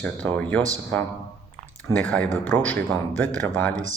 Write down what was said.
Святого Йосифа нехай випрошує вам витривалість.